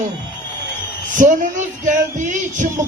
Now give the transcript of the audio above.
Sonunuz geldiği için bu.